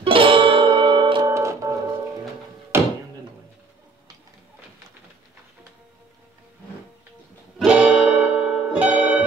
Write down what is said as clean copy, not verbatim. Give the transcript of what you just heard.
That is just and annoying.